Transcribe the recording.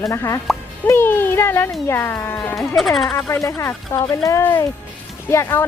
แล้วนะคะ นี่ได้แล้วหนึ่งอย่าง เอาไปเลยค่ะ ต่อไปเลย อยากเอา